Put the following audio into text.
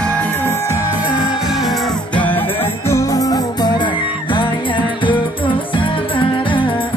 गगनको मायालुको।